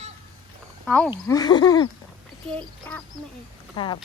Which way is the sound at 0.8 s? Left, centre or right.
Centre.